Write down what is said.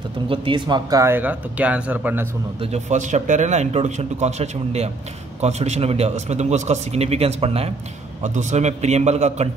तो तुमको 30 मार्क का आएगा, तो क्या आंसर पढ़ना है सुनो। तो जो फर्स्ट चैप्टर है ना, introduction to constitution of India, उसमें तुमको उसका सिग्निफिकेंस पढ़ना है। और दूसरे में प्रियम्बल का।